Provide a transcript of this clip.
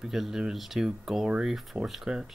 because it was too gory for Scratch.